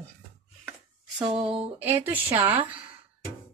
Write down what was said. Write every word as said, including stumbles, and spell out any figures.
So, eto siya.